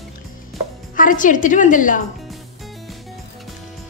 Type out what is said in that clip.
அரைச்சி எடுத்துகிட்டு வந்துடலாம்.